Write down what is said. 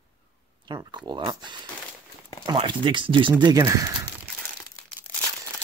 I don't recall that. I might have to do some digging.